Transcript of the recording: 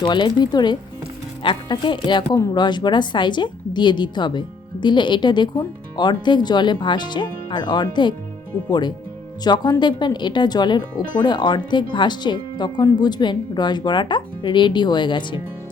জলের ভিতরে একটাকে এরকম রসবড়ার সাইজে দিয়ে দিতে হবে। দিলে এটা দেখুন অর্ধেক জলে ভাসছে আর অর্ধেক উপরে। যখন দেখবেন এটা জলের উপরে অর্ধেক ভাসছে তখন বুঝবেন রসবড়াটা রেডি হয়ে গেছে।